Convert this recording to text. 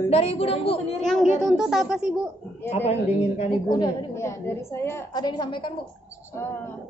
Dari Ibu dong, Bu. Yang dituntut apa sih, Bu? Ya, apa yang diinginkan Ibu nih? Ya, dari saya ada yang disampaikan, Bu?